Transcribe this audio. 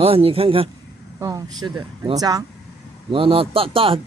啊，你看看。哦，是的，很脏。那大。